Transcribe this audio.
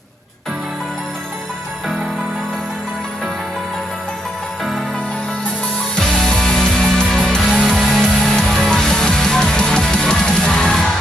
(no speech)